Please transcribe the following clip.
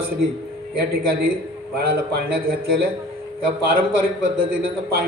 या ठिकाणी बाळाला पाळण्यात घातलेलं आहे. त्या पारंपरिक पद्धतीनं तर पाळण्यात.